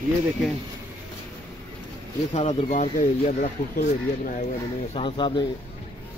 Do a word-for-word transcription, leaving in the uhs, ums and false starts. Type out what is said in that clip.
ये देखें, ये सारा दरबार का एरिया, बड़ा खूबसूरत एरिया बनाया हुआ है इन्होंने, एहसान साहब ने।